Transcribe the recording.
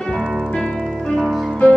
(no speech)